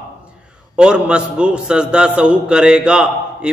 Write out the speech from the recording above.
और मसबूक सजदा सहू करेगा।